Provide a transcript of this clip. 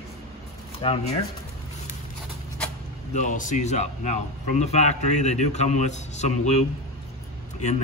Down here, they'll seize up. Now, from the factory, they do come with some lube in